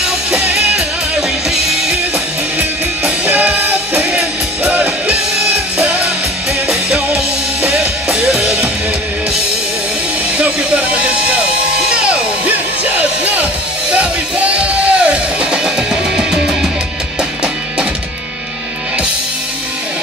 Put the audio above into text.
How can I resist looking for nothing but a good time, and it don't get better than this. Don't get better than this, no. No, it does not. Valley Park!